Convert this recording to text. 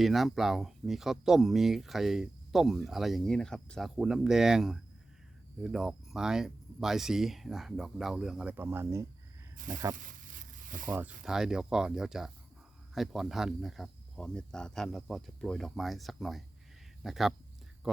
น้ำเปล่า มีข้าวต้ม มีไข่ต้มอะไรอย่างนี้นะครับ สาคูน้ำแดง หรือดอกไม้บายสีนะดอกดาวเรืองอะไรประมาณนี้ นะครับ แล้วก็สุดท้ายเดี๋ยวจะ ให้พรท่านนะครับ ขอเมตตาท่านแล้วก็จะโปรยดอกไม้สักหน่อย นะครับ